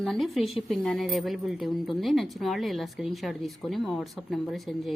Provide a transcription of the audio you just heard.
ఉందండి. Free shipping అనేది availability ఉంటుంది. నచ్చిన వాళ్ళు ఇలా స్క్రీన్ షాట్ తీసుకొని మా WhatsApp number send చేయండి.